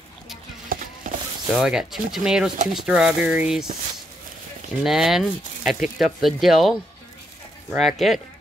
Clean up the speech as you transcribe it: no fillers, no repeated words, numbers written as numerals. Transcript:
So I got 2 tomatoes, 2 strawberries, and then I picked up the dill rocket.